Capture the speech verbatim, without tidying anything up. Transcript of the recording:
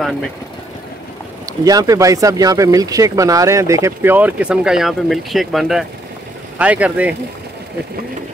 में। यहाँ पे भाई साहब यहाँ पे मिल्क शेक बना रहे हैं, देखें प्योर किस्म का यहाँ पे मिल्क शेक बन रहा है। हाय कर दें।